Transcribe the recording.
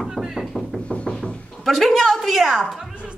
Proč bych měla otvírat?